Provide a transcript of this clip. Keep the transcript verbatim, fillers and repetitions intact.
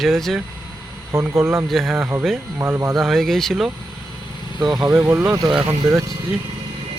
ছেড়েছে। ফোন করলাম যে হ্যাঁ হবে, মাল বাঁধা হয়ে গিয়েছিলো, তো হবে বললো। তো এখন বেরোচ্ছি।